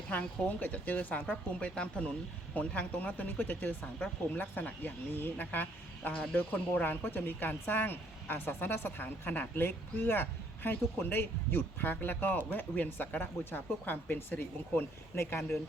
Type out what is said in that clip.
ทางโค้งก็จะเจอศาลพระภูมิไปตามถนนหนทางตรงนั้นตรงนี้ก็จะเจอศาลพระภูมิลักษณะอย่างนี้นะคะ โดยคนโบราณก็จะมีการสร้างศาสนสถานขนาดเล็กเพื่อให้ทุกคนได้หยุดพักและก็แวะเวียนสักการะบูชาเพื่อความเป็นสิริมงคลในการเดิน